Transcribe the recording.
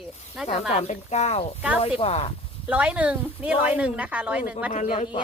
น่าจะ สามสามเป็นเก้า 90 ร้อยกว่า 101นี่101นะคะ101มาถึงเบลเยียม